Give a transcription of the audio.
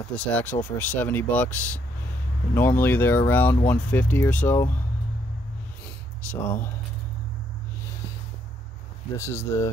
This axle for 70 bucks. Normally they're around 150 or so. So this is the